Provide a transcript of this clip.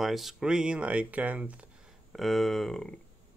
My screen, I can't.